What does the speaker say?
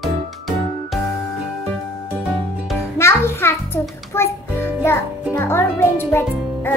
Now we have to put the orange with.